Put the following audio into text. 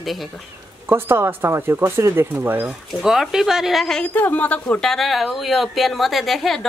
देखेको। कस्तो अवस्थामा थियो, कसरी देख्नुभयो? घटी पारिराखेको थियो, म त खुट्टा र उयो पेन मात्रै देखेँ।